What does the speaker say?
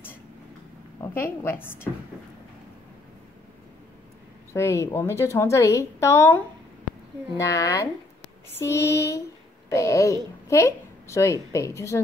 ，OK，west。所以我们就从这里东南西北，OK，所以北就是。